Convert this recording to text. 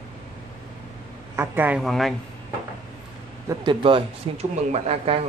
Akai Hoàng Anh. Rất tuyệt vời, xin chúc mừng bạn Akai.